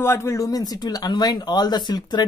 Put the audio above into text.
What will do means it will unwind all the silk thread.